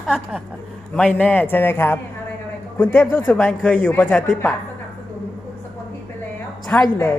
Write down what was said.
ไม่แน่ใช่ไหมครับ อะไรอะไรก็ คุณเทพสุวรรณเคยอยู่ประชาธิปัตย์ สนับสนุนคุณสกลทีไปแล้ว ใช่เลย